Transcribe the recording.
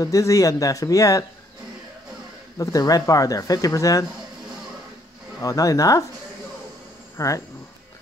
Dizzy, and that should be it. Look at the red bar there, 50%. Oh, not enough? Alright.